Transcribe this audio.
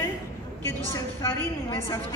Και τους ενθαρρύνουμε σε αυτή.